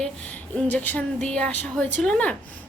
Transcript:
Injection দিয়ে আসা হয়েছিল না।